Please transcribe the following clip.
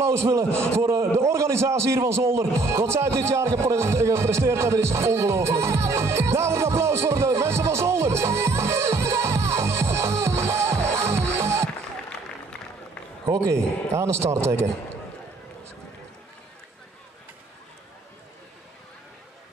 Applaus willen voor de organisatie hier van Zolder. Wat zij dit jaar gepresteerd hebben is ongelooflijk. Daar een applaus voor de mensen van Zolder. Oké, aan de starthekken.